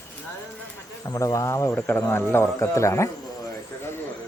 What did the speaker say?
നമ്മുടെ വാവ ഇവിടെ കിടന്ന് നല്ല ഉറക്കത്തിലാണ്.